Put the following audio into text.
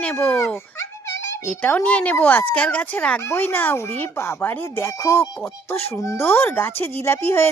নেব, এটাও নিয়ে নেব, আজকে আর গাছে রাখবোই না। ওরে বাবারে, দেখো কত সুন্দর গাছে জিলাপি হয়ে।